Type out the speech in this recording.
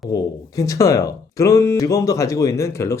오, 괜찮아요. 그런 즐거움도 가지고 있는 갤럭시.